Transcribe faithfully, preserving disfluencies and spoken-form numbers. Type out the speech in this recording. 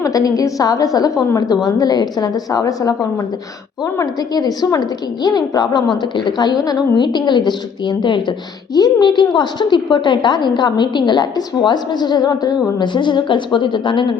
ಮತ್ತು ನಿನಗೆ ಸಾವಿರ ಸಲ ಫೋನ್ ಮಾಡಿದೆ, ಒಂದಲ್ಲ ಎರಡು ಸಲ ಅಂತ ಸಾವಿರ ಸಲ ಫೋನ್ ಮಾಡಿದೆ. ಫೋನ್ ಮಾಡೋದಕ್ಕೆ ರಿಸೀವ್ ಮಾಡೋದಕ್ಕೆ ಏನು ನಿಂಗೆ ಪ್ರಾಬ್ಲಮ್ಮು ಅಂತ ಕೇಳಿದಾಗ, ಅಯ್ಯೋ ನಾನು ಮೀಟಿಂಗಲ್ಲಿದ್ದೆ ಶ್ರುತಿ ಅಂತ ಹೇಳ್ತಾರೆ. ಏನು ಮೀಟಿಂಗು ಅಷ್ಟೊಂದು ಇಂಪಾರ್ಟೆಂಟಾ ನಿನ್ಗೆ? ಆ ಮೀಟಿಂಗಲ್ಲಿ at least voice message ಆದರೂ ಅಥವಾ ಒಂದು ಮೆಸೇಜ್ ಆದರೂ ಕಳಿಸ್ಬೋದಿತ್ತು ತಾನೇ.